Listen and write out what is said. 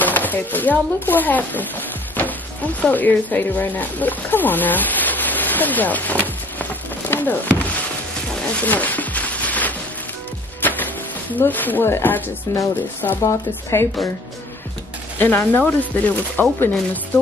Paper. Y'all, look what happened. I'm so irritated right now. Look, come on now. Cut it out. Stand up. Stop acting up. Look what I just noticed. So I bought this paper and I noticed that it was open in the store.